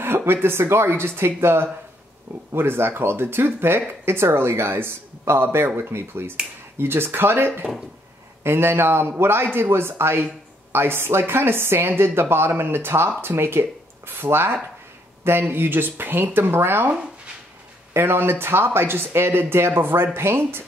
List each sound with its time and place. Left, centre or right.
0.0 s speech: right
17.9 s speech: right